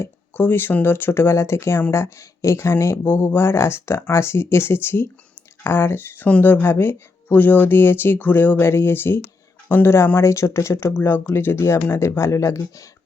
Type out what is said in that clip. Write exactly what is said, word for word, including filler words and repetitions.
খুবই সুন্দর। ছোটোবেলা থেকে আমরা এখানে বহুবার আসতে আসি এসেছি আর সুন্দরভাবে পুজোও দিয়েছি, ঘুরেও বেরিয়েছি। বন্ধুরা, আমার এই ছোট্ট ছোট্ট ব্লগগুলি যদি আপনাদের ভালো লাগে।